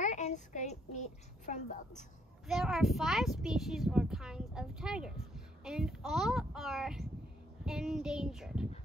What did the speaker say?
And scrape meat from bones. There are 5 species or kinds of tigers, and all are endangered.